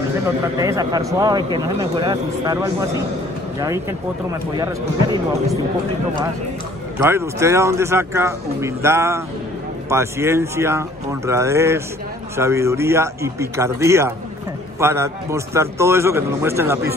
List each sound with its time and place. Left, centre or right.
0.6 s a man's voice: centre
7.0 s a man's voice: centre